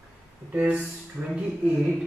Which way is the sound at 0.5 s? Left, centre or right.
Centre.